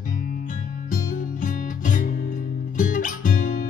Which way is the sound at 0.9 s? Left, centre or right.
Left.